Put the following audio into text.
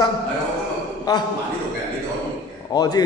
係啊，我今日埋呢度嘅，呢度。我知。